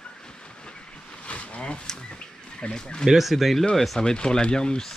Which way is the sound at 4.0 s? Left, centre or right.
Left.